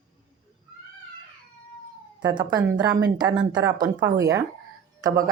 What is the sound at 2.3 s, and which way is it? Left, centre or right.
Speech, centre.